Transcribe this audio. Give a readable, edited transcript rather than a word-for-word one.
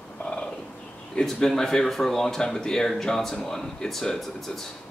It's been my favorite for a long time, but the Eric Johnson one, it's.